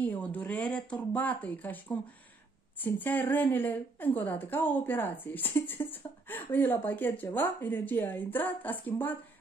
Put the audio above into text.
O durere turbată, e ca și cum simțeai rănile, încă o dată, ca o operație, știți? A venit la pachet ceva, energia a intrat, a schimbat.